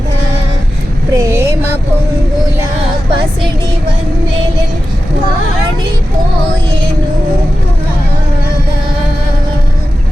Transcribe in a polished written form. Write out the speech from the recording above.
ప్రేమ పొంగుల పసిడి వన్నెలే వాడిపోయెను కాదా.